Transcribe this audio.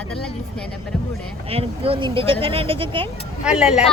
അതല്ല, ജിസ്നേനപ്പരം കൂടെ. എനിക്ക് നിന്റെ ചെക്കൻ എന്റെ ചെക്കൻ. അല്ലല്ല.